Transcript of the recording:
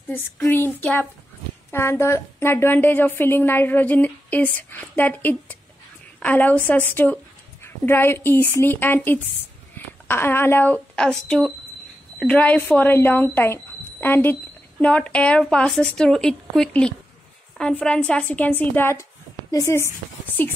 This green cap, and the advantage of filling nitrogen is that it allows us to drive easily and it's allow us to drive for a long time, and it not air passes through it quickly. And friends, as you can see that this is 6.